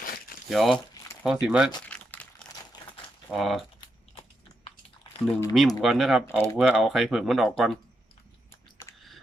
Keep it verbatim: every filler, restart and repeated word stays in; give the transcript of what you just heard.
เดี๋ยวเฮาสิมา เอ่อ หนึ่งมิมก่อนนะครับ เอาเพื่อเอาไข่เผิ่งมันออกก่อน